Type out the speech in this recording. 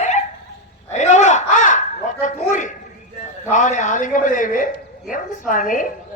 అయినా ఒక తూరి కానీ ఆలింగమదేవి. ఏముంది స్వామి?